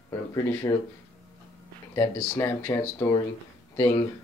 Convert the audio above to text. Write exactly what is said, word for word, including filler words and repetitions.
But I'm pretty sure that the Snapchat story thing.